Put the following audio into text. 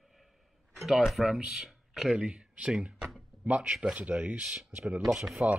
Diaphragms clearly seen much better days. There's been a lot of far